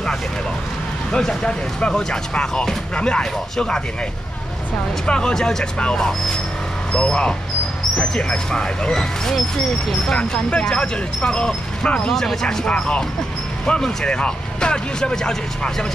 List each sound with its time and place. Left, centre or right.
1.1 s speech: centre
5.0 s speech: left; by 9.9 s centre
10.0 s speech: centre
12.1 s speech: centre
12.6 s speech: left